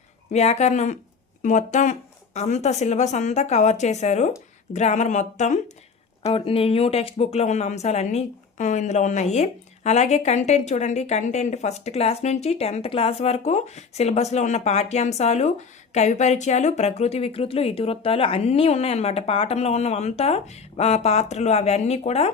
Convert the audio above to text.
వ్యాకరణం మొత్తం అంత సిలబస్ అంతా కవర్ చేశారు. గ్రామర్ మొత్తం న్యూ టెక్స్ట్ బుక్లో ఉన్న అంశాలన్నీ ఇందులో ఉన్నాయి. అలాగే కంటెంట్ చూడండి. Content first class నుంచి 10th class వరకు సిలబస్లో ఉన్న పాఠ్యాంశాలు, కవి పరిచయాలు, ప్రకృతి వికృతులు, ఇతివృత్తాలు అన్నీ ఉన్నాయన్నమాట. పాఠంలో ఉన్నవంతా పాత్రలు అవన్నీ కూడా.